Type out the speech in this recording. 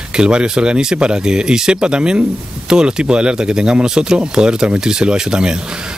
Que el barrio se organice para que, y sepa también todos los tipos de alerta que tengamos nosotros, poder transmitírselo a ellos también.